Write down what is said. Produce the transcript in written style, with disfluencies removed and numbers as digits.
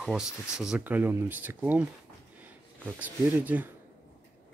Хвастаться закаленным стеклом, как спереди.